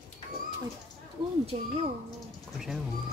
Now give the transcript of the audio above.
Ub, ntse thiab. Koj saib.